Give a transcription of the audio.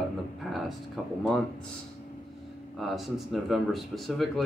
In the past couple months, since November specifically.